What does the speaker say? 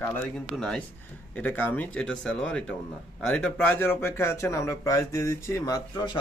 কালারই কিন্তু নাইস। এটা কামিজ, এটা সালোয়ার, এটা ওড়না। আর এটা প্রাইজের অপেক্ষায় আছেন, আমরা প্রাইস দিয়ে দিচ্ছি মাত্র।